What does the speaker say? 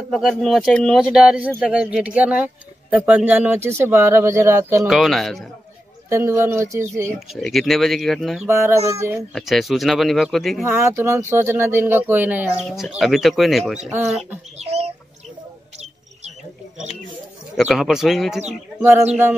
पकड़ नोच नोच डारी से तक झटका ना तो पंजा नोचे से 12 बजे रात का। कौन आया था? तेंदुआ नोचे से। अच्छा, कितने बजे की घटना है? 12 बजे। अच्छा, सूचना वन विभाग को दी गई? हाँ, तुरंत सूचना दिन का कोई नहीं आया। अच्छा, अभी तक कोई नहीं पहुंचा? हाँ। तो कहाँ पर सोई हुई थी तुम? बरंदा।